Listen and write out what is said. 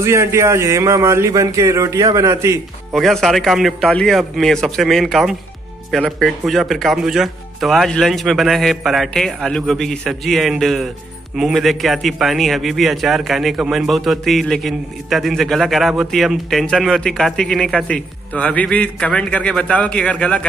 Aunty आज हेमा मालिनी बन के रोटियां बनाती। हो गया सारे काम निपटा लिए, अब मैं सबसे मेन काम पहले पेट पूजा फिर काम दूजा। तो आज लंच में बना है पराठे, आलू गोभी की सब्जी एंड मुंह में देख के आती पानी। हबीबी अचार खाने का मन बहुत होती, लेकिन इतना दिन से गला खराब होती, हम टेंशन में होती, खाती कि नहीं खाती। तो हबीबी कमेंट करके बताओ कि अगर गला।